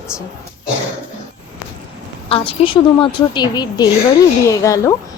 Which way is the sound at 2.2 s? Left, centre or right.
Centre.